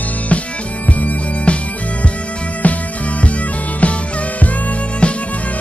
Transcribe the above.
(no speech)